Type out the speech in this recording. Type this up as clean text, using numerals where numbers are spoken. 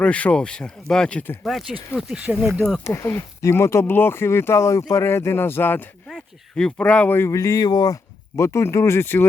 Пройшовся, бачите. Бачиш, тут ще не докопали. І мотоблоки літали і вперед, і назад, Бачиш? і вправо, і вліво. Бо тут, друзі, ціле.